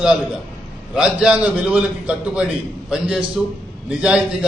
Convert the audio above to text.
రాజ్యాంగ విలువలకి కట్టుబడి పనిచేస్తూ నిజాయితీగా.